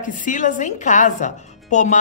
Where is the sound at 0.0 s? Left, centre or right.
Left.